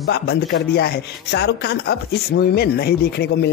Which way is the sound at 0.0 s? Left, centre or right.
Left.